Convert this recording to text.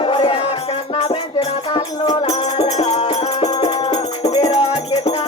కన్నా పెంచిన తల్లులారా మీరు.